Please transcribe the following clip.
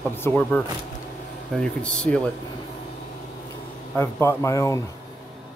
absorber, and you can seal it. I've bought my own.